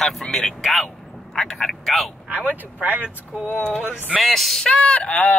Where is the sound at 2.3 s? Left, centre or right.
Right.